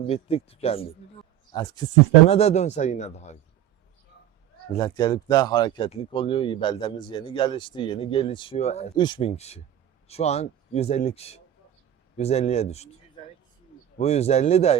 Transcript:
Bittik, tükendik. Eski sisteme de dönse yine daha iyi. Millet gelip de hareketlilik oluyor. Beldemiz yeni gelişti, yeni gelişiyor. 3000 kişi. Şu an 150 kişi. 150'ye düştü. Bu 150 de.